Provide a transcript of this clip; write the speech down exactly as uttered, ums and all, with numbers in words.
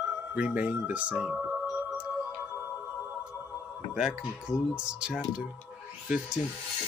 remain the same. And that concludes chapter fifteen.